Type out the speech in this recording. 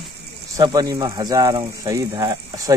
सपनीमा हजारौं शहीद।